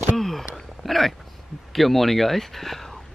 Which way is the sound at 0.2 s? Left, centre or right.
Centre.